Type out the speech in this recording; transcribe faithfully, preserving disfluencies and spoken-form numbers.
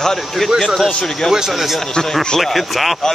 How to get, get closer together so you get the same shot. Look at Tom.